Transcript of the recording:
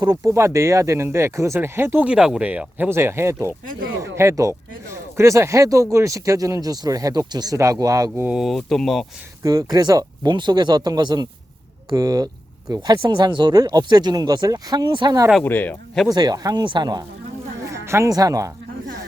뽑아내야 되는데 그것을 해독이라고 그래요. 해보세요. 해독. 해독. 그래서 해독을 시켜주는 주스를 해독 주스라고 하고 또 뭐 그래서 몸속에서 어떤 것은 그 활성산소를 없애주는 것을 항산화라고 그래요. 해보세요. 항산화. 항산화.